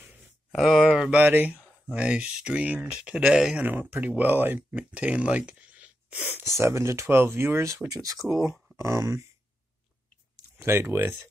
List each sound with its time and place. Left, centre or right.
0.5 s speech: centre
0.8 s speech: centre
1.2 s speech: right
1.6 s speech: centre
6.6 s speech: right
7.2 s speech: right
7.9 s speech: right
8.8 s speech: right
10.6 s speech: right